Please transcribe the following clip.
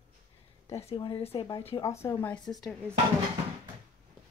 Desi wanted to say bye too. Also, my sister is going.